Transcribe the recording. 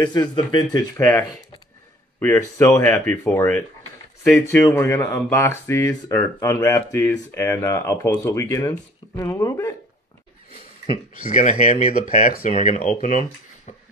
This is the vintage pack. We are so happy for it. Stay tuned. We're going to unbox these or unwrap these, and I'll post what we get in a little bit. She's going to hand me the packs, and we're going to open them.